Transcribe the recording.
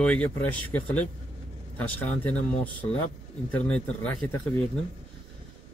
Joyiga прошивка qilib, tashqi antenna moslab, internetni raketa qilib berdim.